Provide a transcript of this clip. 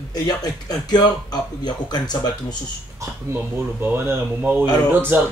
Ayant un cœur ya kokanisa bato mosusu. Mambo oloba wana na moment oyo.